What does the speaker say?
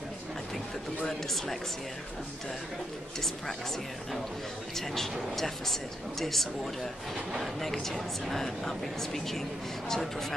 I think that the word dyslexia and dyspraxia and attention deficit disorder are negatives, and I'll be speaking to the